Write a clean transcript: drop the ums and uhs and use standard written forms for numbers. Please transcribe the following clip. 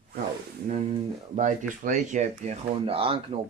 Nou, bij het displaytje heb je gewoon de aanknop.